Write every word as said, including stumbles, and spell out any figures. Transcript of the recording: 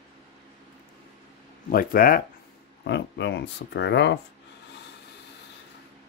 Like that. Well, that one slipped right off.